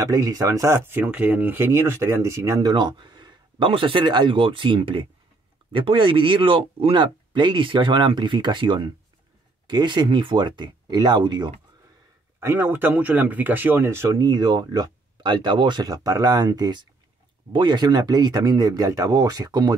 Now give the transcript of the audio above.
Playlist avanzada, si no serían ingenieros, estarían designando, no. Vamos a hacer algo simple. Después voy a dividirlo una playlist que va a llamar amplificación, que ese es mi fuerte, el audio. A mí me gusta mucho la amplificación, el sonido, los altavoces, los parlantes. Voy a hacer una playlist también de altavoces, cómo